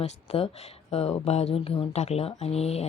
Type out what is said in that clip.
मस्त भाजून घेऊन टाकलं आणि.